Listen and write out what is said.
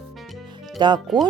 Також